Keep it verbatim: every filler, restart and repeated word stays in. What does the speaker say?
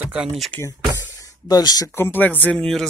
Стаканнички. Далі комплект зимньої резини.